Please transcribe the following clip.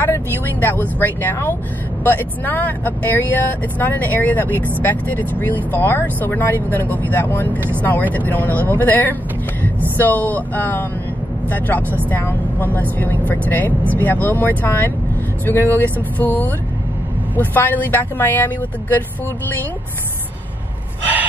A viewing that was right now, but it's not an area that we expected. It's really far, so we're not even gonna go view that one because it's not worth it. We don't want to live over there. So that drops us down one less viewing for today. So we have a little more time. So we're gonna go get some food. We're finally back in Miami with the good food links.